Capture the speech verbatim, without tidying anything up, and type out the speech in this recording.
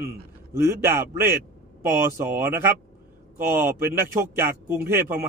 หรือดาบเลศปอสอนะครับ ก็เป็นนักชกจากกรุงเทพม